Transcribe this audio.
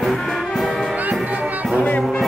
(no speech)